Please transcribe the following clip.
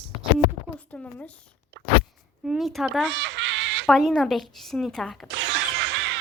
İkinci kostümümüz Nita'da balina bekçisi Nita arkadaşlar.